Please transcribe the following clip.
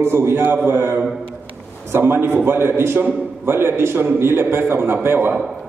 Also we have some money for value addition. Value addition ni ile pesa mnapewa.